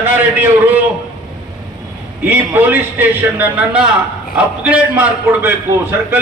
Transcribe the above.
ರೆಡ್ಡಿ ಅವರು ಈ police station ಅನ್ನ ಅಪ್ಗ್ರೇಡ್ ಮಾಡಿಕೊಡ್ಬೇಕು, ಸರ್ಕಲ್.